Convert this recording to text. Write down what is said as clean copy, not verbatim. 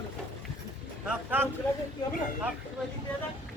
থাক থাক।